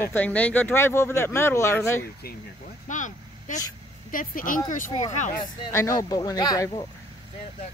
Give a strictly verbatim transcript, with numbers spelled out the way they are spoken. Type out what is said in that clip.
Thing. They ain't gonna drive over that metal, are they? Came here. What? Mom, that's that's the anchors for your house. I know, but when they drive over.